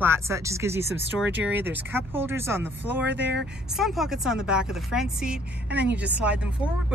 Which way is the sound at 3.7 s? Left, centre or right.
Centre.